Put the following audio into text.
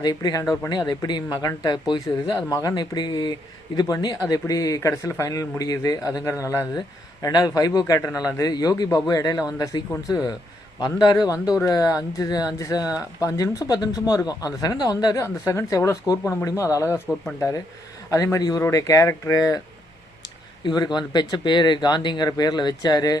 அதை எப்படி hand over பண்ணி அதை எப்படி மகன்கிட்ட போய் சேருது, அது மகன் எப்படி இது பண்ணி அதை எப்படி கடைசியில் ஃபைனல் முடியுது, அதுங்கிறது நல்லா இருந்தது. ரெண்டாவது ஃபைபோ கேரக்டர் நல்லா இருந்தது. யோகி பாபு இடையில வந்த சீக்வன்ஸு வந்தார், வந்த ஒரு 5 நிமிஷம் 10 நிமிஷமாக இருக்கும். அந்த செகண்ட் வந்தார், அந்த செகண்ட்ஸ் எவ்வளோ ஸ்கோர் பண்ண முடியுமோ அதை அழகாக ஸ்கோர் பண்ணிட்டாரு. அதே மாதிரி இவருடைய கேரக்டரு, இவருக்கு வந்து பெச்ச பேர் காந்திங்கிற பேரில் வச்சார்.